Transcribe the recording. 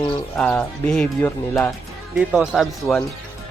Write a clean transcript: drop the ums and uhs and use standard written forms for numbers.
behavior nila. Dito sa Abs 1,